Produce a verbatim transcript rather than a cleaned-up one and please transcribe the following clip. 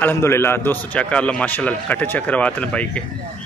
अल्हम्दुलिल्लाह दोस्तों, चेक कर लो, माशाअल्लाह कट्टे चेक करवाते हैं बाई के।